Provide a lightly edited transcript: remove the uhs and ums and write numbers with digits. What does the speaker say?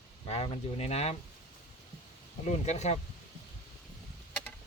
ปลามันอยู่ในน้ำ มาลุ้นกันครับ